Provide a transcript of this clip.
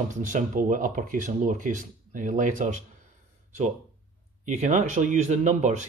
Something simple with uppercase and lowercase letters. So you can actually use the numbers.